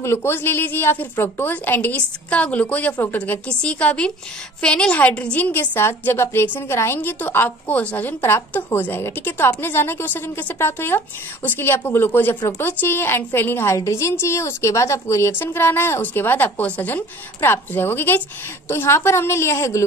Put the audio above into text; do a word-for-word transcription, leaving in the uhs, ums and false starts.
Glucose ले लीजिए या फिर फ्रुक्टोज, एंड इसका ग्लूकोज या फ्रुक्टोज का किसी का भी फेनिल हाइड्रोजन के साथ जब आप रिएक्शन कराएंगे तो आपको ओसाजोन प्राप्त हो जाएगा। ठीक है, तो आपने जाना कि ओसाजोन कैसे प्राप्त होगा, उसके लिए आपको ग्लूकोज या फ्रुक्टोज चाहिए and phenyl hydrogen चाहिए, उसके बाद आपको रिएक्शन कराना है, उसके बाद आपको ओसाजोन प्राप्त हो जाएगा। ओके गाइस, तो यहाँ पर हमने लिया है।